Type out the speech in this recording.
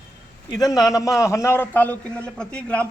ಇದನ್ನು ನಮ್ಮ ಹೊನ್ನಾವರ ತಾಲೂಕಿನಲ್ಲಿ ಪ್ರತಿ ಗ್ರಾಮ.